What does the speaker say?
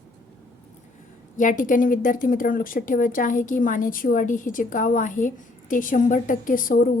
या ठिकाणी विद्यार्थी मित्रांनो, लक्षात ठेवायचे आहे की मान्याचीवाडी हे जे गाव आहे ते 100% सौर.